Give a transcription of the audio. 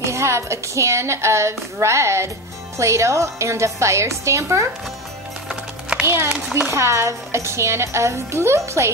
We have a can of red Play-Doh and a fire stamper. And we have a can of blue Play.